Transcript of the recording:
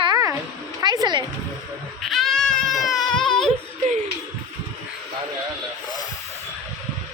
Hi சொல்லு.